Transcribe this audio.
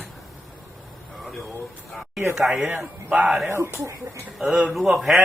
เดี๋ยว เหี้ยไก่เนี่ยบ้าแล้ว เออรู้ว่าแพ้